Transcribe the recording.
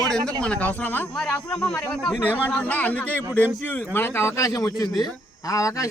ఎందుకు మనకు అవసరమా? నేను ఏమంటున్నా, అందుకే ఇప్పుడు ఎంసీ మనకు అవకాశం వచ్చింది. ఆ అవకాశం.